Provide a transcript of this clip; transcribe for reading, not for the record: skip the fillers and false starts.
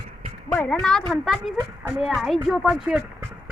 બૈરા ના હંતા દીશે. અલે, આઈ ગયો પણ શેઠ.